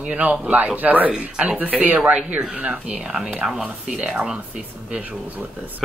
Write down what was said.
You know, like just braids, I need to see it right here, you know. Yeah, I mean, I want to see that. I want to see some visuals with this.